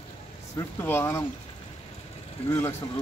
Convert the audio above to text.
Swift వాహనం 8 లక్షల.